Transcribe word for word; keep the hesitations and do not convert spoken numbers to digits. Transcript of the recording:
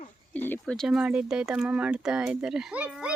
ಇಲ್ಲಿ ಪೂಜೆ ಮಾಡಿದ್ದಾಯ್ತು, ಅಮ್ಮ ಮಾಡ್ತಾ ಇದ್ದಾರೆ.